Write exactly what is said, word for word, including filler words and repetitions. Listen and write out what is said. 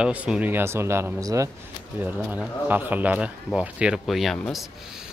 Sun'iy gazonlarimizni bu yerda mana har xillari bor, terib qo'yganmiz.